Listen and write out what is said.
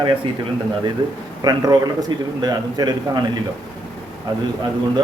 അറിയാം സീറ്റുകളുണ്ടെന്ന്. അതായത് ഫ്രണ്ട് റോകളിലൊക്കെ സീറ്റുകളുണ്ട്, അതും ചിലർ കാണില്ലല്ലോ. അതുകൊണ്ട്.